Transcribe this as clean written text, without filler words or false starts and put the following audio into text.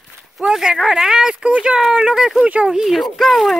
We're gonna go to the house, Cujo. Look at Cujo. He is going.